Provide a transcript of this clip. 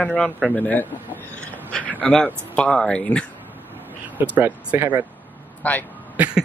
Around for a minute, and that's fine. That's Brad. Say hi, Brad. Hi.